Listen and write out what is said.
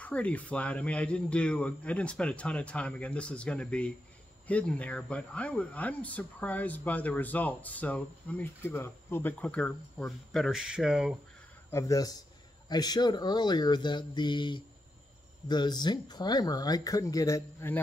Pretty flat. I mean, I didn't spend a ton of time. Again, this is going to be hidden there, but I'm surprised by the results. So let me give a little bit quicker or better show of this. I showed earlier that the zinc primer, I couldn't get it, and